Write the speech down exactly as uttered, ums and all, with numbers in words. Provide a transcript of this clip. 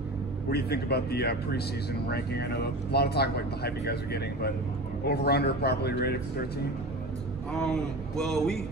What do you think about the uh, preseason ranking? I know a lot of talk about the hype you guys are getting, but over under properly rated for thirteen? Um, well, we.